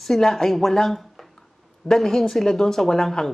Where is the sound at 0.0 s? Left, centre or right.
Centre.